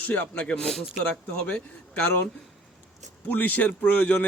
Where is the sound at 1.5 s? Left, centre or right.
Left.